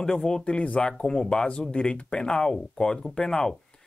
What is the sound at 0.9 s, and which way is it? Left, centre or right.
Speech, left.